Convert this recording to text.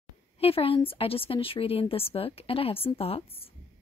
Hey friends, I just finished reading this book and I have some thoughts.